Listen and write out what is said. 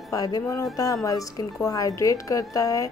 फ़ायदेमंद होता है, हमारी स्किन को हाइड्रेट करता है।